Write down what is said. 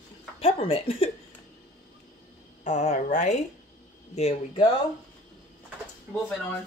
Peppermint. All right, there we go. Moving on.